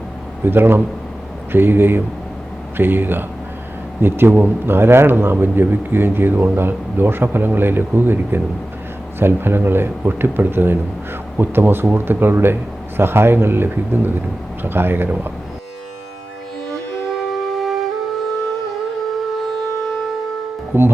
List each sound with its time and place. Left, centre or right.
0.4 s a man's voice: right
17.3 s flute: centre
20.7 s speech: right